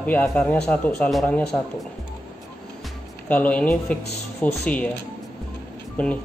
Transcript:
Tapi akarnya satu, salurannya satu. Kalau ini fix fusi ya, benih.